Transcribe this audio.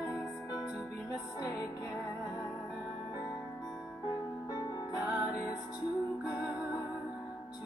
To be mistaken. God is too good.